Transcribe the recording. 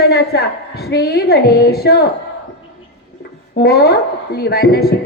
Shri Ganesh. मग लिवायला.